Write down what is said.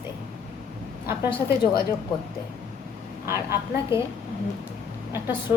আপনার সাথে যোগাযোগ করতে। আর আপনাকে একটা।